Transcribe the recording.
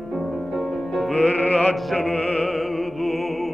Verrà gemendo.